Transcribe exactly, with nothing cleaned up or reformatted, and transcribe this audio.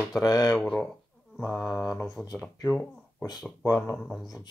tre euro, ma non funziona più. Questo qua non, non funziona.